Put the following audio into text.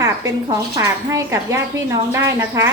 เป็นของฝากให้กับญาติพี่น้องได้นะคะ